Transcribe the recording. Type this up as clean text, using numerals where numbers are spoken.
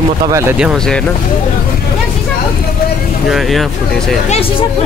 म तपाईँहरूलाई देखाउँछु हेर्न, यहाँ फुटेछ।